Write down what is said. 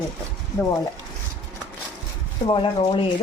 കിട്ടും. ഇതുപോലെ റോൾ ചെയ്ത്.